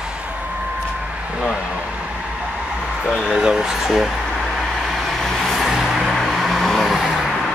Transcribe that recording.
No jo, to ani nezaostřuje. No.